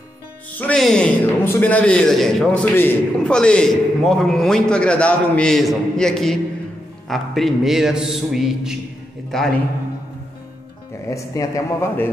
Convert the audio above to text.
Subindo, vamos subir na vida, gente, vamos subir. Como falei, imóvel muito agradável mesmo. E aqui a primeira suíte. Detalhe, hein? Essa tem até uma varanda.